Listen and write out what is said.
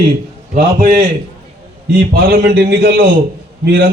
రాబోయే ఈ పార్లమెంట్ ఎన్నికల్లో మీరందరూ.